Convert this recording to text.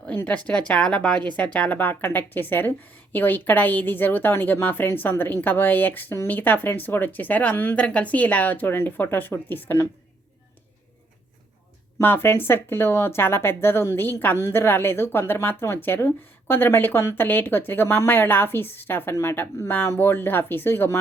ఇంట్రెస్ట్గా చాలా బాగా చేశారు, చాలా బాగా కండక్ట్ చేశారు. ఇగో ఇక్కడ ఇది జరుగుతా ఉంది. ఇక మా ఫ్రెండ్స్ అందరు, ఇంకా మిగతా ఫ్రెండ్స్ కూడా వచ్చేసారు. అందరం కలిసి ఇలా చూడండి ఫోటోషూట్ తీసుకున్నాం. మా ఫ్రెండ్స్ సర్కిల్ చాలా పెద్దది ఉంది. ఇంకా అందరూ రాలేదు, కొందరు మాత్రం వచ్చారు, కొందరు మళ్ళీ కొంత లేట్గా వచ్చారు. ఇక మా అమ్మాయి వాళ్ళ ఆఫీస్ స్టాఫ్ అనమాట, మా ఓల్డ్ ఆఫీసు. ఇక మా